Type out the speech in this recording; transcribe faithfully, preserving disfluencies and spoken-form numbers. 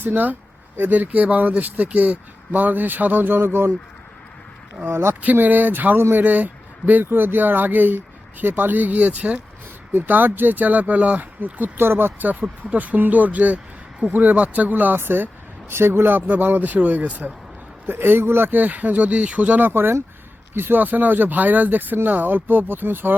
হাসিনা এদেরকে বাংলাদেশ থেকে বাংলাদেশের সাধারণ জনগণ লাথি মেরে, ঝাড়ু মেরে বের করে দেওয়ার আগেই সে পালিয়ে গিয়েছে। কিন্তু তার যে চেলাপেলা কুত্তর বাচ্চা, ফুটফুটো সুন্দর যে কুকুরের বাচ্চাগুলো আছে, সেগুলো আপনার বাংলাদেশে রয়ে গেছে। তো এইগুলাকে যদি সোজা না করেন, কিছু আছে না ওই যে ভাইরাস দেখছেন না, অল্প প্রথমে ছড়া।